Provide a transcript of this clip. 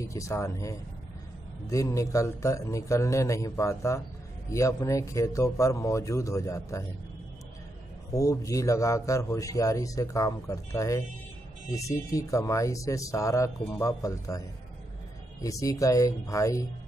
किसान है। दिन निकलने नहीं पाता, ये अपने खेतों पर मौजूद हो जाता है। खूब जी लगाकर होशियारी से काम करता है। इसी की कमाई से सारा कुनबा पलता है। इसी का एक भाई।